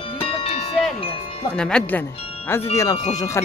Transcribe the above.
اليوم كنت مساليه. أنا معدله أنا. عزيزي يلا نخرجوا نخلي.